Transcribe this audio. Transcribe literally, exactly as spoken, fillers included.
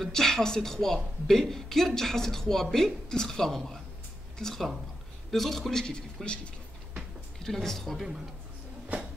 يرجعها C trois b. كي يرجعها C trois b تلصق في la membrane، تلصق في la membrane. Les autres كلش كيف كيف، كلش كيف كيف. كي تولي عندي C trois b ومن بعد.